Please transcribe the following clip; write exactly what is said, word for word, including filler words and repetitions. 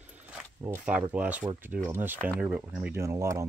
A little fiberglass work to do on this fender, but we're gonna be doing a lot on